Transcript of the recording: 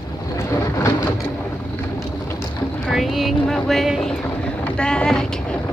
Hurrying my way back.